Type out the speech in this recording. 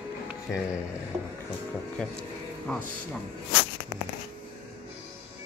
오케이, 오케이, 오케이, 오케이. 아, 씨.